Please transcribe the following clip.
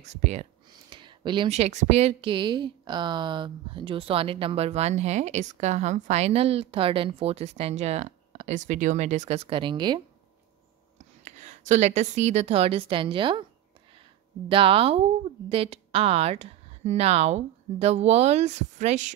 William Shakespeare के जो sonnet number 1 है, इसका हम final third and fourth stanza इस वीडियो में डिस्कस करेंगे। So let us see the third stanza. Thou that art now the world's fresh